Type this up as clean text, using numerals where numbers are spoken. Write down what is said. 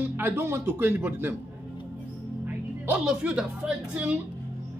I don't want to call anybody name. All of you that are fighting.